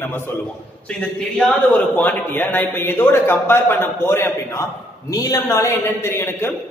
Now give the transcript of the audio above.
நம்ம சொல்லுவோம். சோ இந்த தெரியாத ஒரு குவான்டிட்டியை நான் இப்ப எதோட கம்பேர் பண்ண போறேன் அப்படின்னா, நீளம்னாலே என்னன்னு தெரியும் எனக்கு.